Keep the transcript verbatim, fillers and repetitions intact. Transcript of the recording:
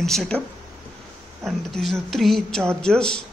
Setup, and these are three chargers.